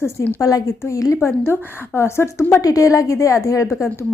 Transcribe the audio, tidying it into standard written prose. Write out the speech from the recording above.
So simple ಆಗಿತ್ತು. ಇಲ್ಲಿ ಬಂದು ಸೊ ತುಂಬ ಡಿಟೇಲ್ ಆಗಿದೆ. ಅದು ಹೇಳ್ಬೇಕಂತ ತುಂಬ.